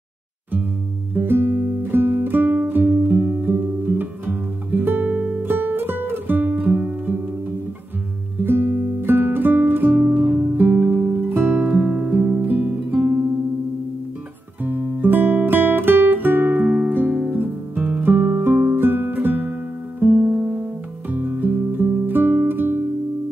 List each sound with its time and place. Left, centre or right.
1.1 s music: right
3.4 s guitar: right
8.5 s guitar: right
10.0 s music: centre
11.2 s music: right
11.5 s music: centre
12.3 s music: right
14.6 s music: right
16.6 s music: centre
16.9 s music: right
18.0 s music: right
22.0 s guitar: right